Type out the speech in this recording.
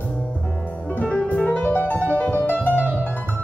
(no speech)